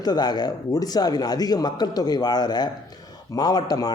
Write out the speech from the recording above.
அடுத்ததாக ஒடிசாவின் அதிக மக்கள் தொகை வாழற மாவட்டமான.